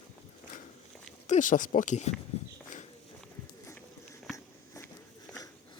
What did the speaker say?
Тиша, спокій.